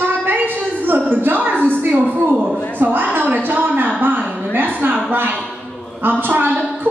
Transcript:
Libations, look, the jars are still full, so I know that y'all not buying, and that's not right. I'm trying to